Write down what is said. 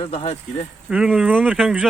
Daha etkili. Ürün uygulanırken güzel.